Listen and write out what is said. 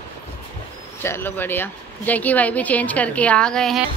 चलो बढ़िया, जैकी भाई भी चेंज करके आ गए हैं।